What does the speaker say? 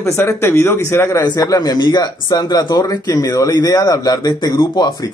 Empezar este video quisiera agradecerle a mi amiga Sandra Torres, quien me dio la idea de hablar de este grupo.